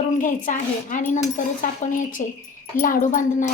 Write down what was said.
करून घ्यायचा आहे आणि नंतरच आपण याचे लाडू बांधणार.